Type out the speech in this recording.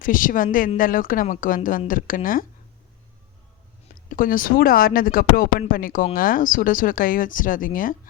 Fish வந்து எந்த அளவுக்கு நமக்கு வந்து வந்திருக்குன்னு. கொஞ்சம் சூடு ஆறுனதுக்கப்புறம் ஓப்பன் பண்ணிக்கோங்க. சுட சுட கை வச்சிடாதீங்க.